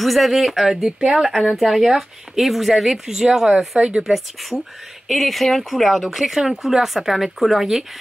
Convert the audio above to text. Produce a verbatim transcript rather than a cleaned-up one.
Vous avez euh, des perles à l'intérieur et vous avez plusieurs euh, feuilles de plastique fou et les crayons de couleur. Donc les crayons de couleur, ça permet de colorier.